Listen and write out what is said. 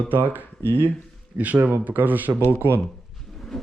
Так, і що я вам покажу ще балкон.